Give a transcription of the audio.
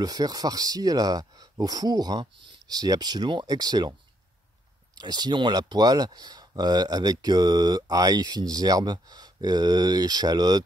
Le faire farci au four, hein, c'est absolument excellent. Sinon, à la poêle, avec ail, fines herbes, échalotes,